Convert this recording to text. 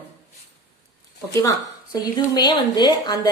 ஓகேவா? சோ இதுவுமே வந்து அந்த